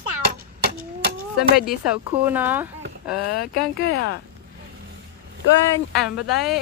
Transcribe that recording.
สำบายดีสาวคู่เนาะ เออ ก้างเกยอ่ะ ก็อ่านบ่ได้